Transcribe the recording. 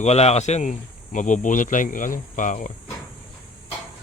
Wala kasi yan, mabubunot lang yung ano, pako.